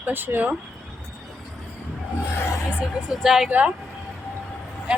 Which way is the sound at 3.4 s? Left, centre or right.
Right.